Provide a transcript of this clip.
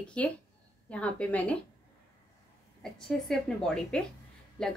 देखिए यहाँ पे मैंने अच्छे से अपने बॉडी पे लगा।